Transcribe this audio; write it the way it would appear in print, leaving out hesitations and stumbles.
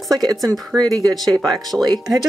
Looks like it's in pretty good shape actually. And I just